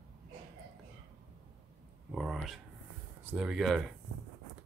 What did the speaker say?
All right, so there we go.